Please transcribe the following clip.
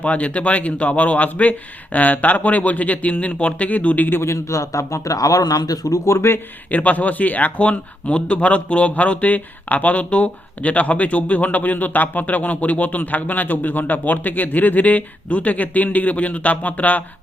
পাওয়া যেতে পারে, কিন্তু আবারও আসবে। তারপরে বলছে যে 3 দিন পর থেকেই 2 ডিগ্রি পর্যন্ত তাপমাত্রা আবারও নামতে শুরু করবে। এর পাশাপাশি এখন মধ্য ভারত, পূর্ব ভারতে আপাতত যেটা হবে 24 ঘন্টা পর্যন্ত তাপমাত্রা কোনো পরিবর্তন থাকবে না। 24 ঘন্টা পর থেকে ধীরে ধীরে 2 থেকে 3 ডিগ্রি পর্যন্ত তাপমাত্রা।